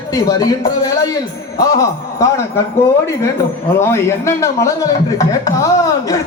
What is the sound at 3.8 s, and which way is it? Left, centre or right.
Speech, centre.